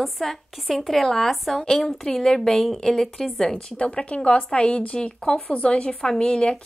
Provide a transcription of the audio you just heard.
Que se entrelaçam em um thriller bem eletrizante. Então, para quem gosta aí de confusões de família.